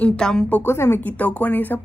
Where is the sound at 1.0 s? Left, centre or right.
Left.